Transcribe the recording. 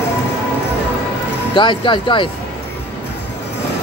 Guys, guys, guys.